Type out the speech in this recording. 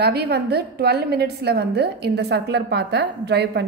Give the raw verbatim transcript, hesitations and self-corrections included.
ரவி வந்து டுவெல் மினிட்ஸில் வந்து இந்த சர்க்குலர் பாத்தை டிரைவ் பண்ணி.